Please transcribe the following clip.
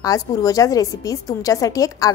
आज पूर्वजाज रेसिपीज तुमच्यासाठी एक.